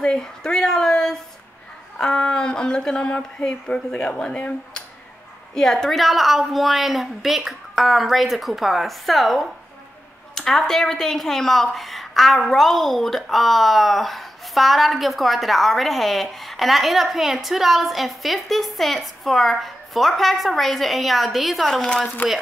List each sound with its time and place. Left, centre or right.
0.0 s a sound: centre
2.0 s speech: centre
5.5 s a woman's voice: centre
21.8 s speech: centre